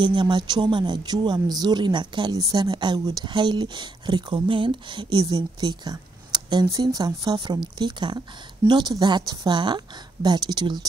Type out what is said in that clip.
Nyama choma najua mzuri na kali sana, I would highly recommend is in Thika. And since I'm far from Thika, not that far, but it will.